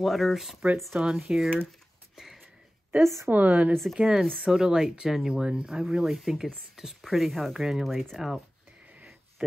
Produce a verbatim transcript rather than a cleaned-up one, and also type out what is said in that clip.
Water spritzed on here. This one is, again, Sodalite Genuine. I really think it's just pretty how it granulates out.